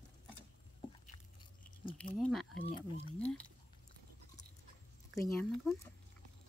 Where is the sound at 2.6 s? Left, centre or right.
Centre.